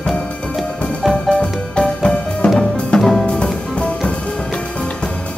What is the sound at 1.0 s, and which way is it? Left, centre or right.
Music, centre.